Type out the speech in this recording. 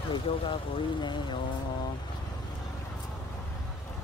대교가 보이네요.